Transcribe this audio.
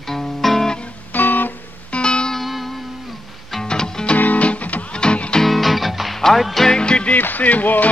I drank your deep sea water.